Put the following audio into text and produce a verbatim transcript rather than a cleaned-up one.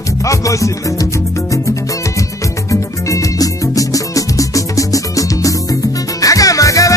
Ọ ka o si mee. Aga m agaba.